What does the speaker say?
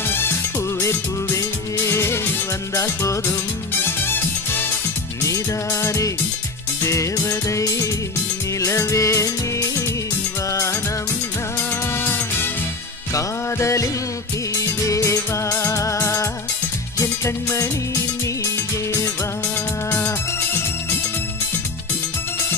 பூவே பூவே வந்தால் போதும், நீதானே தேவதை, நிலவே நீ வானம் நான், காதலின் தீவே வா, என் கண்மணி நீயே வா.